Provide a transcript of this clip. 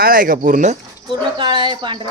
काळ आहे का पूर्ण? पूर्ण काळा आहे, पांढरा.